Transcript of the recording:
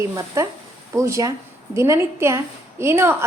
ಮತ್ತು ಪೂಜಾ ದಿನನಿತ್ಯ ಏನೋ.